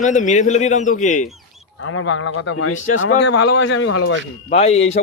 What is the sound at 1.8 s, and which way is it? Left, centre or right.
Speech, left.